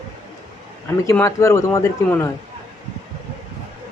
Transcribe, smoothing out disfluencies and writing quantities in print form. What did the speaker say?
আমি কি মারতে পারবো? তোমাদের কি মনে হয়?